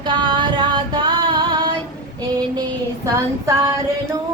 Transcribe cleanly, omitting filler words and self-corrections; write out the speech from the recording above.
કારા થાય, એને સંસારનું.